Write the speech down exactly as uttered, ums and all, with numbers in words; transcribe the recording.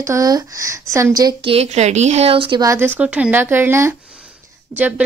तो समझे cake ready है। उसके बाद इसको ठंडा कर लें। जब।